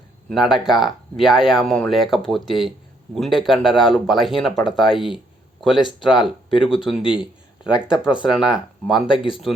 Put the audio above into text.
నడక, వ్యాయామం లేకపోతే గుండె కండరాలు బలహీనపడతాయి, కొలెస్ట్రాల్ పెరుగుతుంది, రక్త ప్రసరణ మందగిస్తుంది.